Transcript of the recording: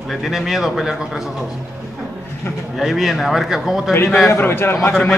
Le tiene miedo pelear contra esos dos. Y ahí viene, a ver cómo termina esto. Aprovechar al máximo.